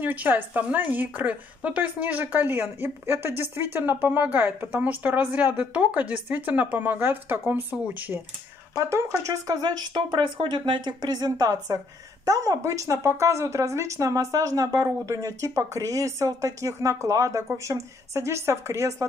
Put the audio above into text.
Часть там на икры, ну то есть ниже колен. И это действительно помогает, потому что разряды тока действительно помогают в таком случае. Потом хочу сказать, что происходит на этих презентациях. Там обычно показывают различное массажное оборудование, типа кресел, таких накладок. В общем, садишься в кресло.